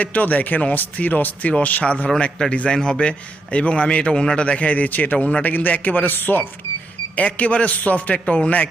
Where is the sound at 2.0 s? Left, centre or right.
Centre; by 6.5 s left.